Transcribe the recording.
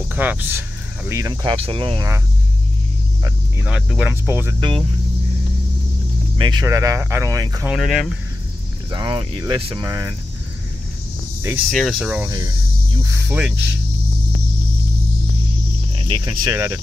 Cops, I leave them cops alone. I do what I'm supposed to do. Make sure that I don't encounter them. Cause I don't, listen, man. They serious around here. You flinch, and they consider that a